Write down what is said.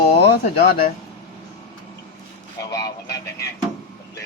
สุดยอดเลย แต่วาล์วมันน่าจะแห้งมันเลย